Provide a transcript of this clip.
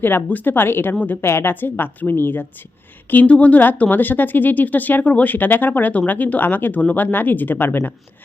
লোকেরা বুঝতে পারে এটার মধ্যে প্যাড আছে, বাথরুমে নিয়ে যাচ্ছে। কিন্তু বন্ধুরা, তোমাদের সাথে আজকে যে টিপসটা শেয়ার করবো সেটা দেখার পরে তোমরা কিন্তু আমাকে ধন্যবাদ না দিয়ে যেতে পারবে না।